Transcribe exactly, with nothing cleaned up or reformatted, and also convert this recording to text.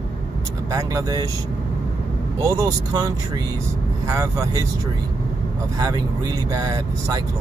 Bangladesh. All those countries have a history of having really bad cyclones.